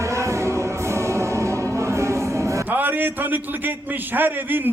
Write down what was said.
Tarihe tanıklık etmiş her evin.